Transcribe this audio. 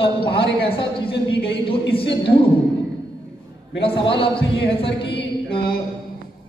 उपहार, एक ऐसा चीजें दी गई जो इससे दूर हो। मेरा सवाल आपसे ये है सर कि।